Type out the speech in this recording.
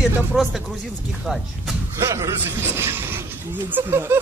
Это просто грузинский хач.